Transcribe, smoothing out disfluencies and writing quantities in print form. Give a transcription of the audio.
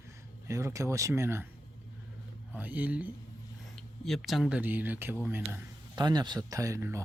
이렇게 보시면은 엽장들이 이렇게 보면은 단엽 스타일로.